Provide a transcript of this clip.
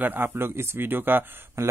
अगर आप लोग इस वीडियो का मतलब।